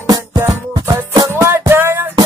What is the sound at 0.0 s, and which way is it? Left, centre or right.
Music, right.